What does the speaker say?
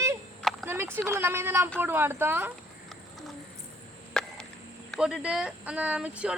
இந்த மிக்சிக்குள்ளே நம்ம இதெல்லாம் போடுவோம். அடுத்தோம் போட்டுட்டு அந்த மிக்சியோட.